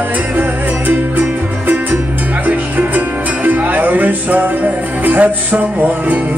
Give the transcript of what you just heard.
I wish I had someone.